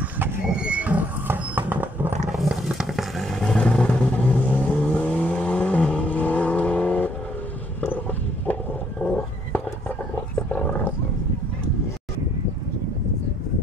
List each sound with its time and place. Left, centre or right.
0.6 s a sound: right
1.2 s a sound: right
2.3 s roaring cats: centre
3.2 s vehicle: centre
3.4 s vehicle: centre
4.5 s vehicle: left
6.0 s vehicle: left
9.0 s a sound: left
10.5 s roaring cats: left